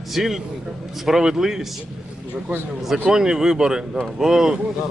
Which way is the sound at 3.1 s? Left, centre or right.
Centre.